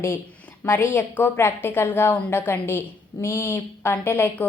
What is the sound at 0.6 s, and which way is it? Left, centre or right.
A woman's voice, left.